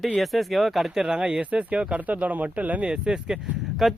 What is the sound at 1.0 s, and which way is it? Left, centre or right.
Speech, centre.